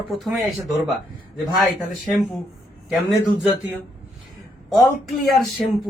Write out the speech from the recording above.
প্রথমে এসে ধরবা যে ভাই তাহলে শ্যাম্পু কেমনে দুধ জাতীয়? All clear shampoo.